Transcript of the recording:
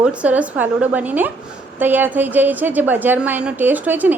બહુ જ સરસ ફાલુદો બનીને તૈયાર થઈ જાય છે. જે બજારમાં એનો ટેસ્ટ હોય છે ને.